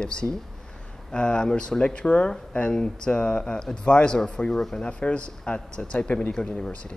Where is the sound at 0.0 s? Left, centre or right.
Left.